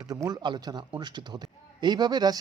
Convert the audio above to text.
মূল আলোচনা অনুষ্ঠিত হতে। এইভাবে।